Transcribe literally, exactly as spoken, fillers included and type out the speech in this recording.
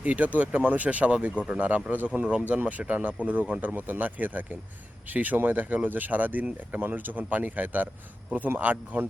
এটা তো একটা মানুষের স্বাভাবিক ঘটনা। আর আপনারা যখন রমজান মাসে টানা পনেরো ঘন্টার মতো না খেয়ে থাকেন, সেই সময় দেখা গেলো যে সারাদিন একটা মানুষ যখন পানি খায়, তার প্রথম আট ঘন্টা।